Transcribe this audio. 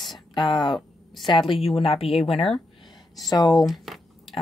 Sadly, you will not be a winner. So.